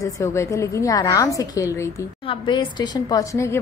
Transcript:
जैसे हो गए थे, लेकिन ये आराम से खेल रही थी। यहाँ पे स्टेशन पहुंचने के